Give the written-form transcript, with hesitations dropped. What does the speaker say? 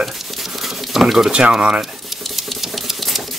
I'm going to go to town on it.